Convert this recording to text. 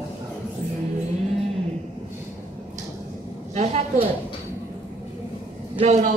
อืม แล้วถ้าเกิด เรา